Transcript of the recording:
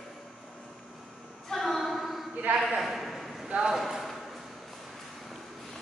Tunnel. Get out of there. Go.